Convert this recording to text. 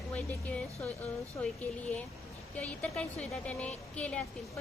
वैद्यकीय सोय केली आहे किंवा इतर काही सुविधा त्याने केल्या असतील. पण.